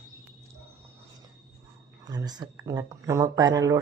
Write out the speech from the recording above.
અને નમક પાના લોટ.